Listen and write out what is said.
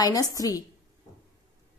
-3.